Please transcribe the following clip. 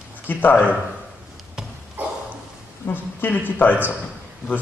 В Китае. Ну, в теле китайцев. То есть